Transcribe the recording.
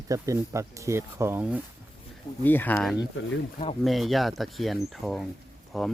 จะเป็นปักเขตของ วิหาร แม่ย่าตะเคียนทองพร้อม